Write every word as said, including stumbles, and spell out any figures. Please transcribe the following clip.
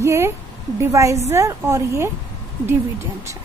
ये डिवाइजर और ये डिविडेंड।